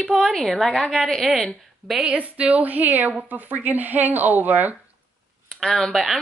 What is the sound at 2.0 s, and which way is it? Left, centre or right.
A woman's voice, right.